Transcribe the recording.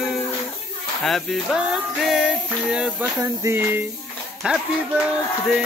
Happy birthday dear Basanti. Happy birthday.